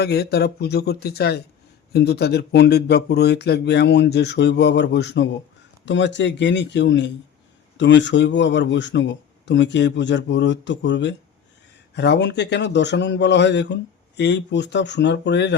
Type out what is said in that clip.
আগে তারা পুজো করতে চায়, কিন্তু তাদের পণ্ডিত বা পুরোহিত লাগবে এমন যে শৈব আবার বৈষ্ণব। তোমার চেয়ে জ্ঞানী কেউ নেই। তুমি শৈব আবার বৈষ্ণব, তুমি কি এই পূজার পৌরোহিত্য করবে? রাবণকে কেন দশানন বলা হয় দেখুন। এই প্রস্তাব শোনার পরে।